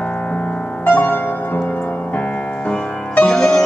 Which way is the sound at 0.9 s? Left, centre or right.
Left.